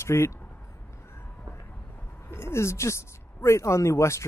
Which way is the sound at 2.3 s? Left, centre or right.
Left.